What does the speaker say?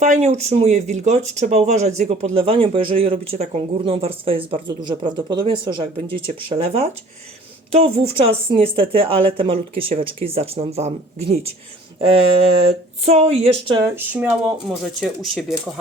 Fajnie utrzymuje wilgoć, trzeba uważać z jego podlewaniem, bo jeżeli robicie taką górną warstwę, jest bardzo duże prawdopodobieństwo, że jak będziecie przelewać, to wówczas niestety, ale te malutkie sieweczki zaczną Wam gnić. Co jeszcze śmiało możecie u siebie, kochani.